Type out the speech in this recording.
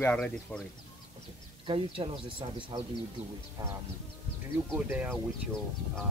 We are ready for it. Okay. Can you tell us the service? How do you do it? Do you go there with your